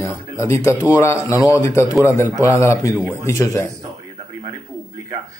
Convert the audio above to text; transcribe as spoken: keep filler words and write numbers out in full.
La dittatura, la nuova dittatura del programma della P due, dice Gelli. Storie da Prima Repubblica.